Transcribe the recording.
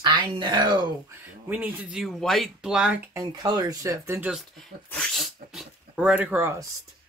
I know. We need to do white, black, and color shift and just right across.